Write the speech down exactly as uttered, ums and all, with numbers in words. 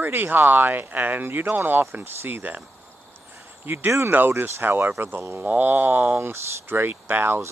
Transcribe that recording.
Pretty high, and you don't often see them. You do notice, however, the long, straight boughs.